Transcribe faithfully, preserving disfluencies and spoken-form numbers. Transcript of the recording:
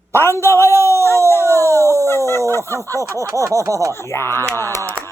반가워요. 야.